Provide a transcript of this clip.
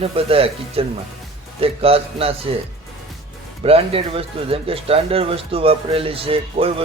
બધા કિચનમાં તે કાચના છે. બ્રાન્ડેડ વસ્તુ, જેમ કે સ્ટાન્ડર્ડ વસ્તુ વાપરેલી છે. કોઈ.